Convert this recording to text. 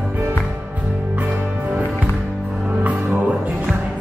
What you trying?